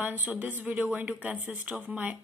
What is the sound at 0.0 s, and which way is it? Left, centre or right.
A woman's voice, right.